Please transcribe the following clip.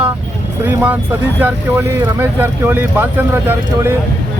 Shriman Satish Jarkiholi, Ramesh Jarkiholi, Balachandra Jarkiholi.